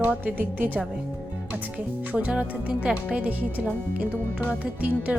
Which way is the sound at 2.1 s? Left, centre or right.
Right.